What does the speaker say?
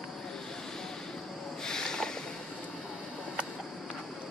(no speech)